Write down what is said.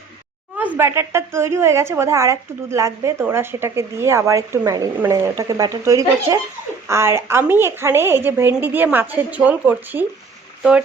ব্যাটারটা তৈরি হয়ে গেছে, বোধহয় আর একটু দুধ লাগবে, তো ওরা সেটাকে দিয়ে আবার একটু মানে ওটাকে ব্যাটার তৈরি করছে। আর আমি এখানে এই যে ভেন্ডি দিয়ে মাছের ঝোল করছি। তো।